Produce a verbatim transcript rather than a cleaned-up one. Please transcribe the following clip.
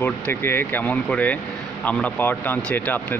Board থেকে কেমন করে আমরা পাওয়ার টানছি এটা আপনি।